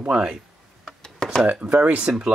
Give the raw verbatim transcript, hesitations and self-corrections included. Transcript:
Away. So very simple.